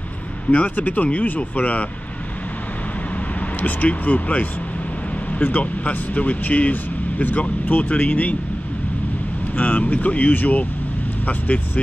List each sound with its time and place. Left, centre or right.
0.5 s speech: left
3.3 s speech: left
5.6 s speech: left
9.6 s speech: left